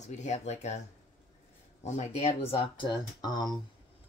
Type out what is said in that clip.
We'd have like a, well, my dad was off to